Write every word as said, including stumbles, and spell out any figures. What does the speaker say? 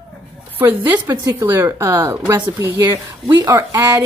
For this particular uh, recipe here, we are adding